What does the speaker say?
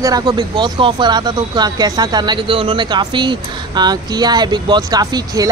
अगर आपको big boss का ऑफर आता तो कैसा करना, क्योंकि उन्होंने काफ़ी किया है बिग बॉस, काफ़ी खेला।